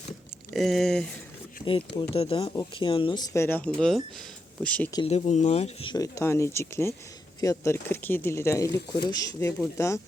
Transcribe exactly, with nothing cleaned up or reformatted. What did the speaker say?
Ee, evet burada da Okyanus ferahlığı. Bu şekilde bunlar şöyle tanecikli. Fiyatları kırk yedi lira elli kuruş ve burada.